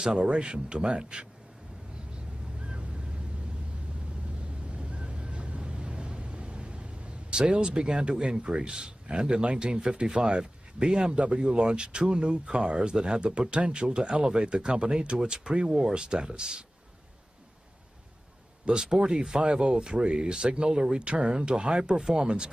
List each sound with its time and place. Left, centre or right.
0.2 s speech: right
2.6 s a sound: right
4.7 s vehicle: right
18.7 s speech: right